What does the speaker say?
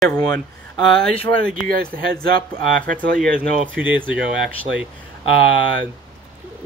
Everyone, I just wanted to give you guys the heads up. I forgot to let you guys know a few days ago, actually.